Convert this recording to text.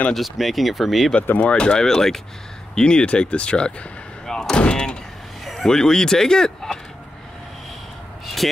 On just making it for me, but the more I drive it, like, you need to take this truck. Oh, man. Will you take it?